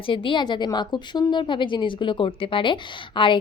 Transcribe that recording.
দিই, আর যাতে মা খুব সুন্দরভাবে জিনিসগুলো করতে পারে। আর।